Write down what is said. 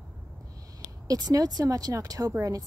It snowed so much in October and it's